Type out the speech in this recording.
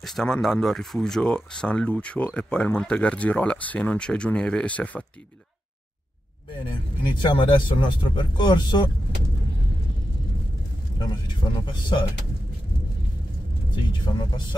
E stiamo andando al rifugio San Lucio e poi al Monte Garzirola, se non c'è giù neve e se è fattibile. Bene, iniziamo adesso il nostro percorso. Vediamo se ci fanno passare. Sì, ci fanno passare.